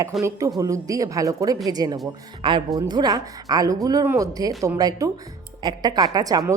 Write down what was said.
এখন একটু হলুদ দিয়ে ভালো করে ভেজে নেব। আর বন্ধুরা, আলুগুলোর মধ্যে তোমরা একটু একটা কাটা চামচ।